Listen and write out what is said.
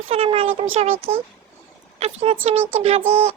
আসসালামু আলাইকুম সবাইকে। আজকে হচ্ছে আমি একটি ভাজি।